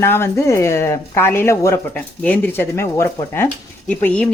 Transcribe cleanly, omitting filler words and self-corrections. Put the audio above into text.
நான் வந்து காலையில் ஊற போட்டேன், ஏந்திரிச்சதுமே ஊற போட்டேன். இப்போ ஈவினிங்.